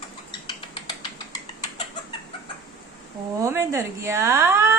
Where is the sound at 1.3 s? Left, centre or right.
Centre.